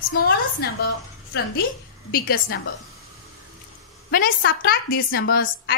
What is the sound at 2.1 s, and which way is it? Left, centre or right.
Speech, left.